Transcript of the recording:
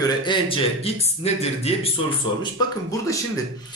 Göre ECX nedir diye bir soru sormuş. Bakın burada şimdi